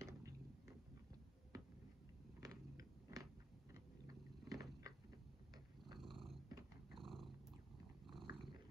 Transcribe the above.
(no speech)